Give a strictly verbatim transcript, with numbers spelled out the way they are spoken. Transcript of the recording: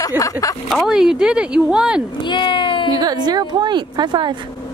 Ollie, you did it. You won. Yay. You got zero points. High five.